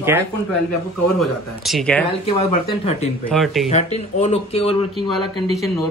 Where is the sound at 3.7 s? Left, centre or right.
Centre.